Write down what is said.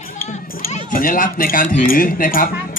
สัญลักษณ์ในการถือนะครับ